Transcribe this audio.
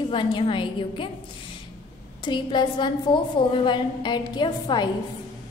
1 यहाँ आएगी। ओके, 3 + 1 4, 4 में 1 ऐड किया 5।